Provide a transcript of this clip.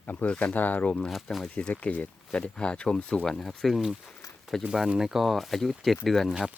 อำเภอกันทรารมย์นะครับ จังหวัดศรีสะเกษจะได้พาชมสวนนะครับ ซึ่งปัจจุบันนี้ก็อายุ 7 เดือนนะครับ